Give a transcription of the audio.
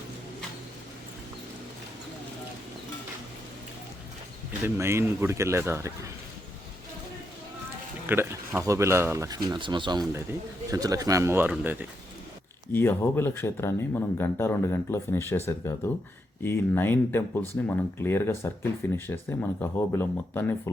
ఇది మెయిన్ గుడికి వెళ్ళే దారి. ఇక్కడే అహోబిల లక్ష్మీ నరసింహస్వామి ఉండేది, చెంచులక్ష్మి అమ్మవారు ఉండేది. ఈ అహోబిల క్షేత్రాన్ని మనం గంట 2 గంటల్లో ఫినిష్ చేసేది కాదు. ఈ 9 టెంపుల్స్ని మనం క్లియర్గా సర్కిల్ ఫినిష్ చేస్తే మనకు అహోబిలం మొత్తాన్ని ఫుల్.